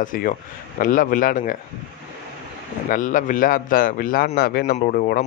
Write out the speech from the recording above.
செய்யும். நல்லா விளாடுங்க. நல்லா விளாட்னாவே நம்மளுடைய உடம்பு.